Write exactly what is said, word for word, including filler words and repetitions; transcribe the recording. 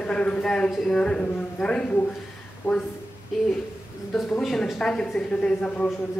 Переробляють е, ри- м, рибу. Ось і до Сполучених Штатів цих людей запрошують.